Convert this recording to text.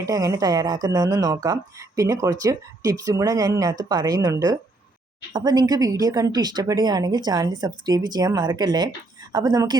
എങ്ങനെ തയ്യാറാക്കുന്നതെന്ന് നോക്കാം. പിന്നെ കുറച്ച് ടിപ്സും കൂടെ ഞാൻ ഇതിനകത്ത് പറയുന്നുണ്ട്. അപ്പോൾ നിങ്ങൾക്ക് വീഡിയോ കണ്ടിട്ട് ഇഷ്ടപ്പെടുകയാണെങ്കിൽ ചാനൽ സബ്സ്ക്രൈബ് ചെയ്യാൻ മറക്കല്ലേ. അപ്പോൾ നമുക്ക്.